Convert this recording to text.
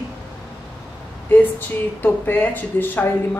Este topete, deixar ele